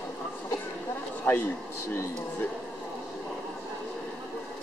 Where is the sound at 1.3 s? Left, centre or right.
Left.